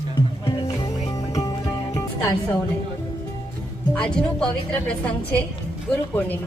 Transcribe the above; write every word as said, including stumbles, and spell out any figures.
નમસ્કાર સૌને. આજનો પવિત્ર પ્રસંગ છે ગુરુ પૂર્ણિમા.